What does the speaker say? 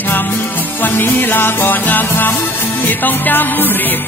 คำวันนี้ลาก่อนงามคำที่ต้องจำรีบ